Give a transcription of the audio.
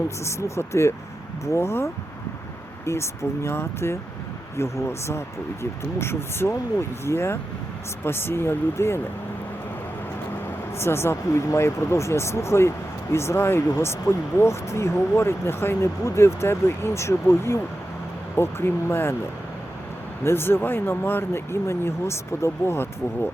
Це слухати Бога і сповняти Його заповіді, тому що в цьому є спасіння людини. Ця заповідь має продовження. Слухай, Ізраїлю, Господь Бог твій говорить, нехай не буде в тебе інших богів, окрім мене. Не взивай на марне імені Господа Бога твого.